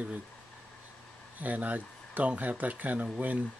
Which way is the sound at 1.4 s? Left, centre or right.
Right.